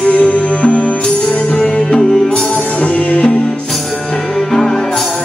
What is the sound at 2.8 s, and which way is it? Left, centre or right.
Music, left.